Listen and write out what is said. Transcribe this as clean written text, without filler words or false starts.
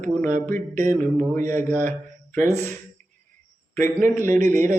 పున బిడ్డను మోయగా. Friends, pregnant లేడీలు ఏ.